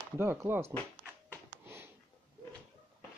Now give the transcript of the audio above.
Да, класно.